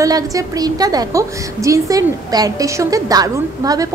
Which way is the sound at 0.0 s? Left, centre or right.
Centre.